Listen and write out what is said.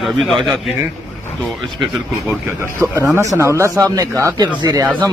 तजावीज़ आ जाती हैं तो इस पर बिल्कुल गौर किया जाता है। तो राना सनाउल्लाह साहब ने कहा कि वज़ीर आज़म।